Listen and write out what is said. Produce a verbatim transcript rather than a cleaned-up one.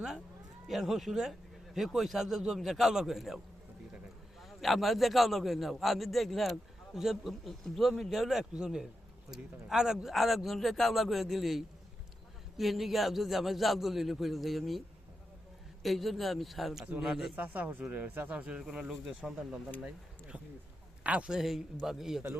না এর হসুরে হে কইসা যে জমিটা কাউলা করে নাও, আমার যে কাউলা করে নাও। আমি দেখলাম যে জমিটা হলো একজনের, আর এক আর একজনের কাউলা করে দিলেই এদিকে যদি আমার জাল দলিলে পড়ে যাই আমি, এই জন্য আমি ছাড় আচ্ছা, ওনার যে চাচা শ্বশুরের, চাচা শ্বশুরের কোনো লোকজন সন্তান টন্তান নাই? আছে এই বাগে ইয়েতে।